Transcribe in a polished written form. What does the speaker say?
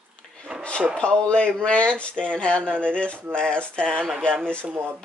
Chipotle Ranch. They didn't have none of this last time. I got me some more.